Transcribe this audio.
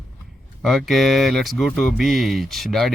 Okay, let's go to beach, daddy.